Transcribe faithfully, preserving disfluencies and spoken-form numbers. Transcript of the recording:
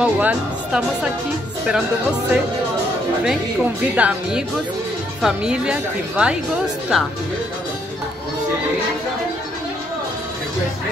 Estamos aqui esperando você. Vem, convida amigos, família que vai gostar.